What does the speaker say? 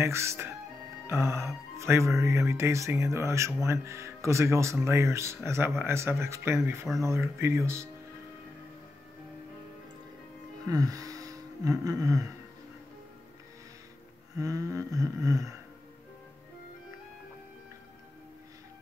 Next flavor you're gonna be tasting in the actual wine, because it goes in layers, as I've explained before in other videos.